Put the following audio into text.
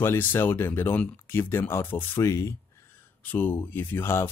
Sell them, they don't give them out for free. So if you have